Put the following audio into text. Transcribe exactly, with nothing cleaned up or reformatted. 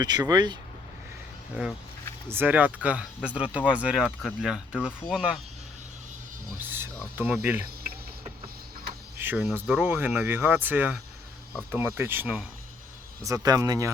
Ключовий. Е, Зарядка, бездротова зарядка для телефона. Ось автомобіль щойно з дороги, навігація, автоматично затемнення.